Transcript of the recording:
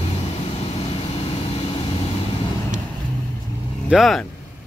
Done.